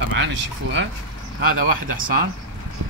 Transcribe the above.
طبعا تشوفوها، هذا واحد حصان.